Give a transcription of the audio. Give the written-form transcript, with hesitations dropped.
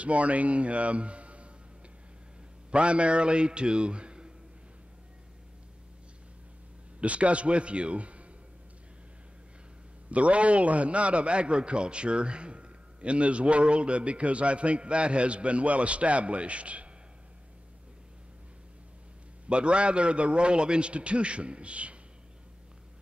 Morning primarily to discuss with you the role not of agriculture in this world, because I think that has been well established, but rather the role of institutions.